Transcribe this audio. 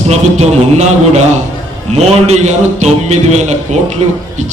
ప్రభుత్వం ఉన్నా కూడా మోడీ గారు 9,000 కోట్లు.